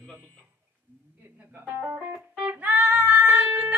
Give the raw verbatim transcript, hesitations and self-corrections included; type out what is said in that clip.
え、なんか。なく。